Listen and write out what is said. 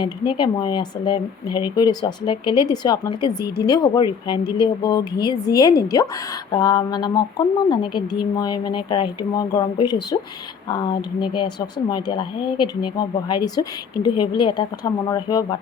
ধুনীয়াকৈ মই আচলতে হেৰি কৰি লৈছোঁ। আচলতে কেলৈ দিছোঁ, আপোনালোকে যি দিলেও হ'ব, ৰিফাইন দিলেও হ'ব, ঘি যিয়ে নিদিয়ক, মানে মই অকণমান এনেকৈ দি মই মানে কেৰাহীটো মই গৰম কৰি থৈছোঁ। ধুনীয়াকৈ চাওকচোন, মই এতিয়া লাহেকৈ ধুনীয়াকৈ মই বহাই দিছোঁ। কিন্তু সেইবুলি এটা কথা মনত ৰাখিব।